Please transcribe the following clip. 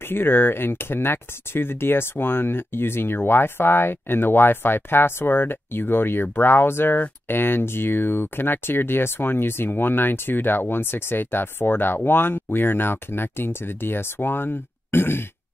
computer and connect to the DS1 using your Wi-Fi and the Wi-Fi password. You go to your browser and you connect to your DS1 using 192.168.4.1. We are now connecting to the DS1.